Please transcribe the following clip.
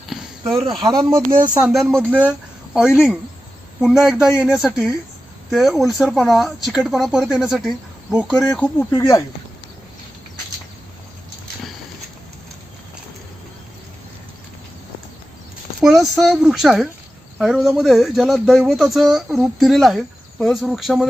तर हाडांमधले, सांध्यांमधले ऑइलिंग पुन्हा एकदा येण्यासाठी, ते ओलसरपणा, चिकटपणा परत येण्यासाठी भोकर हे खूप उपयोगी आहे. पळस वृक्ष आहे आयुर्वेदामध्ये, ज्याला दैवताचं रूप दिलेलं आहे. पळस वृक्षामध्ये.